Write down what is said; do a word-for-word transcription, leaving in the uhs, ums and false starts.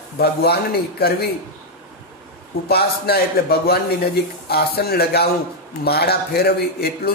ભગવાનની કરવી. ઉપાસના એટલે ભગવાનની નજીક આસન લગાવવું, માળા ફેરવવી એટલું.